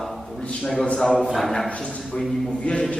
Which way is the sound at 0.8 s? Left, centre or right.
Left.